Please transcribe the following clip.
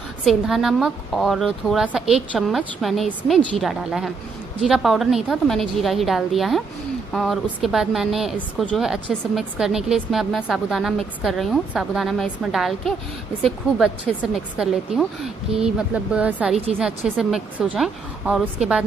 सेंधा नमक और थोड़ा सा 1 चम्मच मैंने इसमें जीरा डाला है। जीरा पाउडर नहीं था तो मैंने जीरा ही डाल दिया है। और उसके बाद मैंने इसको जो है अच्छे से मिक्स करने के लिए इसमें अब मैं साबूदाना मिक्स कर रही हूँ। साबूदाना मैं इसमें डाल के इसे खूब अच्छे से मिक्स कर लेती हूँ कि मतलब सारी चीज़ें अच्छे से मिक्स हो जाएं। और उसके बाद।